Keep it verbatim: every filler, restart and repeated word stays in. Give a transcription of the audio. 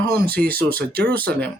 Si Jesus sa Jerusalem.